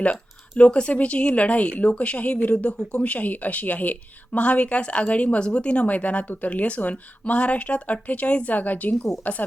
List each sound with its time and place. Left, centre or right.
0.6 s a woman's voice: left